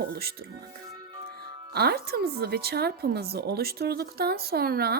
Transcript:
Oluşturmak. Artımızı ve çarpımızı oluşturduktan sonra.